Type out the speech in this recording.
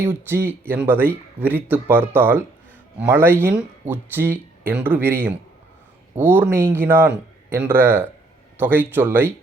உச்சி என்பதை விரித்து பார்த்தால் மலையின் உச்சி என்று விரியும். ஊர் நீங்கினான் என்ற தொகைச்சொல்லை.